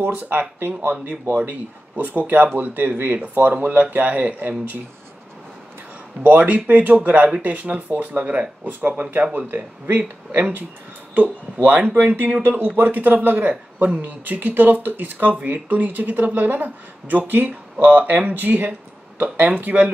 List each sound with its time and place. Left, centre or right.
0.0 s a man's voice: right
6.2 s a man's voice: right
7.2 s speech: centre
7.5 s a man's voice: right
11.9 s a man's voice: right
18.7 s a sound: right
19.3 s a man's voice: right